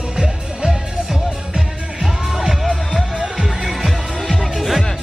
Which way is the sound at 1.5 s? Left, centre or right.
Centre.